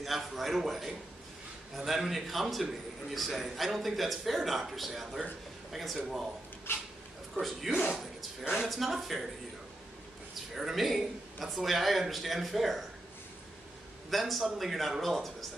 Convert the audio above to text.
F right away. And then when you come to me and you say, I don't think that's fair, Dr. Sadtler, I can say, well, of course you don't think it's fair, and it's not fair to you. But it's fair to me. That's the way I understand fair. Then suddenly you're not a relativist.